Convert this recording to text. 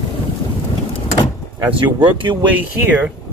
As you work your way here,